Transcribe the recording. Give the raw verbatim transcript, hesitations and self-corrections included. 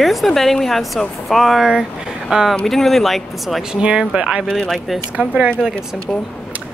Here's the bedding we have so far. Um, we didn't really like the selection here, but I really like this comforter. I feel like it's simple.